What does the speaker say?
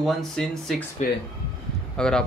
1 scene 6 पे। अगर आप।